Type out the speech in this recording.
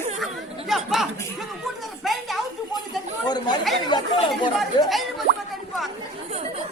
எப்பா, எங்க வீட்டுக்காரர் பெயிண்ட் அவுத்து போட்டு. ஒரு மனுஷனுக்கு எத்தனை போறது? கையில 10 பேர் அடிப்பார்.